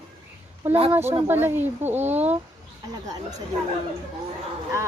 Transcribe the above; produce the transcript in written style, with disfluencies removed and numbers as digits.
Wala nga siyang balahibo, oh. Alagaan mo sa diwang.